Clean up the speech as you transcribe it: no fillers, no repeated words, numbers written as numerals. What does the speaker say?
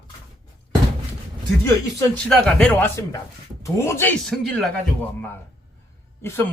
드디어 입선 치다가 내려왔습니다. 도저히 성질 나가지고 엄마 입선.